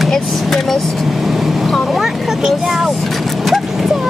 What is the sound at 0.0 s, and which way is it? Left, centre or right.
Vehicle, centre.